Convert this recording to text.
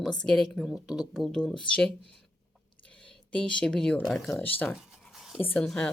Olması gerekmiyor mutluluk bulduğunuz şey. Değişebiliyor arkadaşlar. İnsanın hayatı.